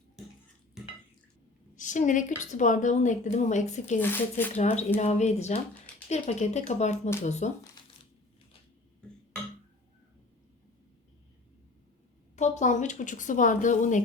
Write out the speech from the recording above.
Şimdilik 3 su bardağı un ekledim ama eksik gelirse tekrar ilave edeceğim. Bir pakette kabartma tozu. Toplam 3,5 su bardağı un.